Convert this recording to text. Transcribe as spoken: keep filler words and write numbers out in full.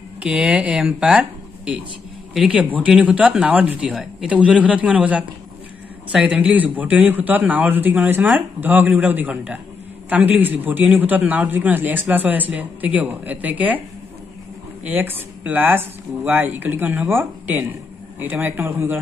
K M per H. এইটো কি ভটিয়নি সোঁতত নাৱৰ দ্ৰুতি হয়। এতিয়া উজনি সোঁতত কিমান হ'ব যাক চাই, আমি কি লিখিছো? ভটিয়নি সোঁতত নাৱৰ দ্ৰুতি কিমান হৈছে আমাৰ? দহ কিলোমিটাৰ প্ৰতি ঘণ্টা। আমি কি লিখিছিলো? ভটিয়নি সোঁতত নাৱৰ দ্ৰুতি কিমান আছিলে? X plus Y আছিলে। তে কি হ'ব? এতেকে x plus Y equal কিমান হ'ব? টেন। এইটো আমাৰ এক নম্বৰ সমীকৰণ।